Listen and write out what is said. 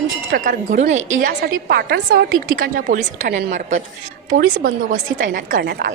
अनुचित प्रकार घडू नये यासाठी पाटणसह ठिकठिकाणच्या पोलीस ठाण्यांमार्फत पोलीस बंदोबस्तही तैनात करण्यात आला.